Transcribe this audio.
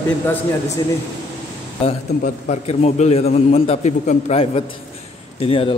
Pintasnya di sini tempat parkir mobil ya teman-teman, tapi bukan private. Ini adalah.